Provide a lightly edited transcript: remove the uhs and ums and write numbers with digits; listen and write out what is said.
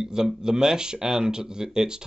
The mesh and its